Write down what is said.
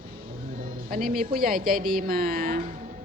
วันนี้มีผู้ใหญ่ใจดีมา